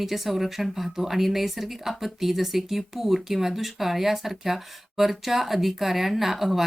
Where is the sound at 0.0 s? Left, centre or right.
Centre.